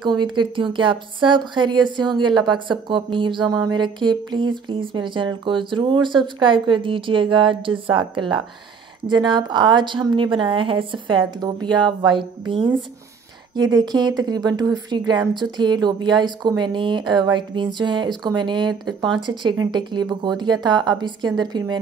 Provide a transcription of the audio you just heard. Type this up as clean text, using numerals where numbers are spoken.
उम्मीद करती हूँ कि आप सब खैरियत से होंगे। अल्लाह पाक सबको अपनी हिफ्ज़ में रखे। प्लीज़ प्लीज़ मेरे चैनल को ज़रूर सब्सक्राइब कर दीजिएगा। जज़ाकल्लाह। जनाब आज हमने बनाया है सफ़ेद लोबिया, वाइट बीन्स। ये देखें तकरीबन 250 ग्राम जो थे लोबिया, इसको मैंने वाइट बीन्स जो हैं इसको मैंने 5 से 6 घंटे के लिए भिगो दिया था। अब इसके अंदर फिर मैंने